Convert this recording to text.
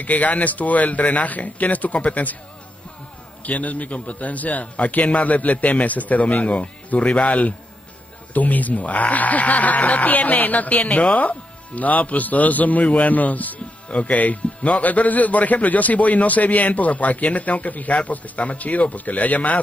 Que ganes tú el drenaje. ¿Quién es tu competencia? ¿Quién es mi competencia? ¿A quién más le temes este domingo? Tu rival. Tú mismo. Ah. No tiene, no tiene. ¿No? No, pues todos son muy buenos. Ok. No, pero por ejemplo, yo sí voy y no sé bien, pues ¿a quién me tengo que fijar? Pues que está más chido, pues que le haya más.